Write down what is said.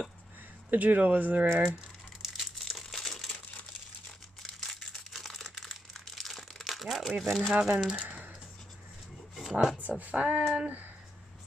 The Judel was the rare. Yeah, we've been having lots of fun.